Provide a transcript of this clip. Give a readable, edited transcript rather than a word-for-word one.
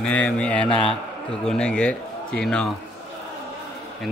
Ini mie enak, tukune nggih Cina.